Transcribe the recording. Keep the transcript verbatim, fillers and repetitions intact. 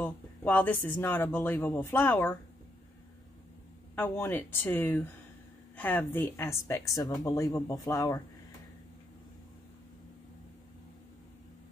While this is not a believable flower, I want it to have the aspects of a believable flower.